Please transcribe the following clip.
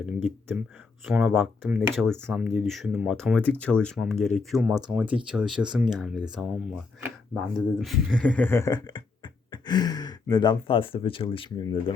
Gittim. Sonra baktım ne çalışsam diye düşündüm. Matematik çalışmam gerekiyor. Matematik çalışasım gelmedi, tamam mı? Ben de dedim neden felsefe çalışmayayım dedim.